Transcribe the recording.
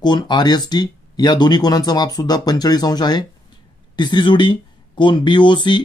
कोन RST या दोन्ही कोनांचं माप सुद्धा 45 अंश आहे. तिसरी जोडी कोन BOC.